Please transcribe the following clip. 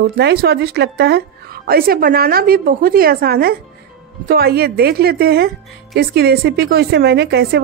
उतना ही स्वादिष्ट लगता है और इसे बनाना भी बहुत ही आसान है। तो आइए देख लेते हैं इसकी रेसिपी को, इसे मैंने कैसे।